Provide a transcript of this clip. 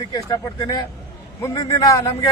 ಇಷ್ಟಪಡ್ತೀನಿ. ಮುಂದಿನ ದಿನ ನಮಗೆ.